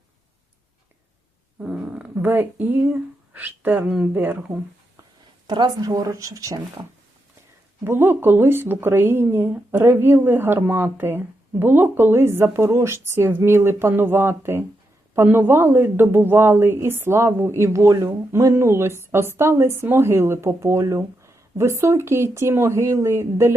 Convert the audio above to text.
В. І. Штернбергу. Тарас Григорович Шевченка. Було колись в Україні, ревіли гармати, було колись запорожці вміли панувати. Панували, добували і славу, і волю, минулось, остались могили по полю. Високі ті могили, де.